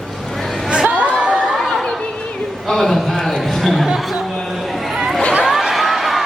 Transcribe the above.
ก็มาทำท่าอะไรกัน